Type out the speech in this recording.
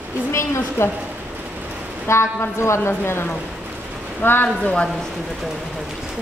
I zmień nóżkę. Tak, bardzo ładna zmiana nóg. Bardzo ładnie się to zaczęło wychodzić.